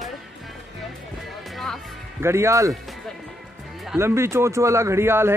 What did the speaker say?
घड़ियाल, लंबी चोंच वाला घड़ियाल है।